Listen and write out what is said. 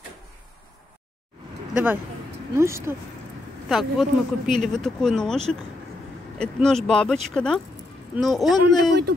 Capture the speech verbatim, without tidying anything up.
Давай. Ну и что? Так, вот мы купили вот такой ножик. Это нож-бабочка, да? Но он, он такой.